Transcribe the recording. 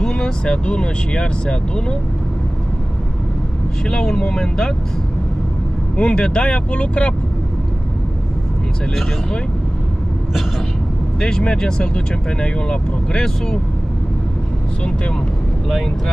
Adună, se adună și iar se adună. Și la un moment dat, unde dai, acolo crapă. Înțelegeți voi? Deci mergem să-l ducem pe Nea Ion la Progresul. Suntem la intrarea.